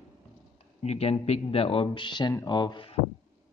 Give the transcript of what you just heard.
You can pick the option of